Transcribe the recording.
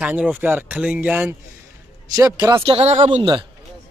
Tonirovkalar qilingan. Shep, kraska qanaqa bunda?